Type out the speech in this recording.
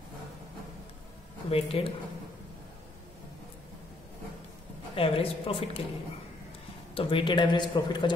Weighted average profit के लिए। तो weighted average profit का जो